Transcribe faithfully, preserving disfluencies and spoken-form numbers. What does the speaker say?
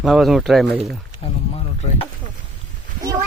લાવો તો હું ટ્રાય મારી દઉં. હાલો, મારો ટ્રાય.